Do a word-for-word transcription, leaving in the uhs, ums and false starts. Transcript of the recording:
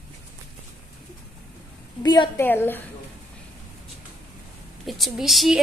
Biotel. Mitsubishi.